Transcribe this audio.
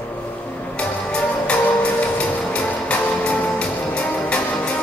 (no speech)